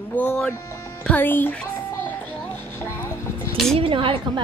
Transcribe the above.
Lord, please. Do you even know how to come back?